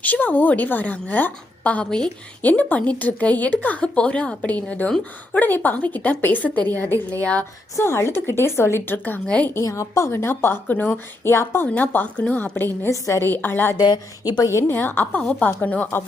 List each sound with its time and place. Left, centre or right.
0.0 s a woman's voice: left
2.4 s a woman's voice: left
5.4 s a woman's voice: left
7.2 s a woman's voice: left
7.8 s a woman's voice: left
8.9 s a woman's voice: left
9.2 s a woman's voice: centre
9.6 s a woman's voice: left
11.6 s a woman's voice: left
12.9 s a woman's voice: left
13.2 s a woman's voice: left
14.3 s a woman's voice: left
14.7 s a woman's voice: left